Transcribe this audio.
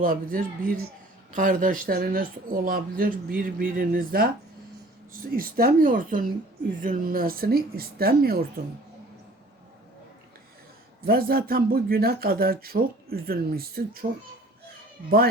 Olabilir, bir kardeşleriniz olabilir, birbirinize istemiyorsun, üzülmesini istemiyorsun. Ve zaten bugüne kadar çok üzülmüşsün, çok.